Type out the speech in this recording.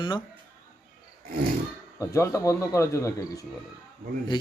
না, জলটা বন্ধ করার জন্য কেউ কিছু বলেনি।